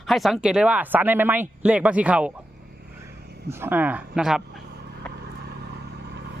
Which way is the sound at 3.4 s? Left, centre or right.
Centre.